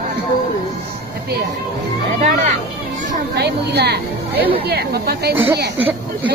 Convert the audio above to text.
ಬೇಡ, ಕೈ ಮುಗಿಲ, ಕೈ ಮುಗಿಯ ಪಪ್ಪ, ಕೈ ಮುಗಿಯ.